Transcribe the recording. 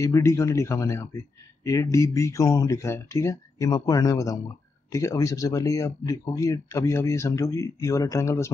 ABD क्यों नहीं लिखा मैंने यहाँ पे, ADB क्यों लिखा है, ठीक है, ये मैं आपको एंड में बताऊंगा, ठीक है। अभी सबसे पहले ये आप लिखोगे, अभी आप ये समझो कि ये वाला ट्रायंगल बस।